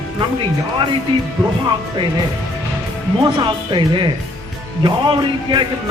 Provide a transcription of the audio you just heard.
ನಮಗೆ ಯಾವ ರೀತಿ ದ್ರೋಹ ಆಗ್ತಾ ಇದೆ, ಮೋಸ ಆಗ್ತಾ ಇದೆ, ಯಾವ ರೀತಿಯಾಗಿ.